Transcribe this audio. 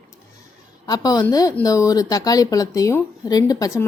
அப்போ வந்து இந்த ஒரு தக்காளி பழத்தையும் 2 பச்சை